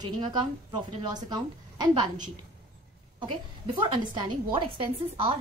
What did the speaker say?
Trading account, profit and loss account and balance sheet. Okay, before understanding what expenses are